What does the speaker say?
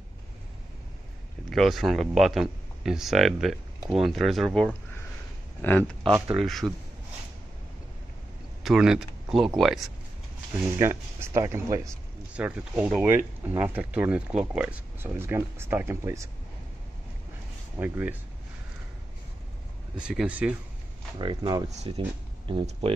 It goes from the bottom inside the coolant reservoir, and after you should turn it clockwise and it's gonna stuck in place. Insert it all the way and after turn it clockwise, so it's gonna stuck in place like this. As you can see, right now it's sitting in its place.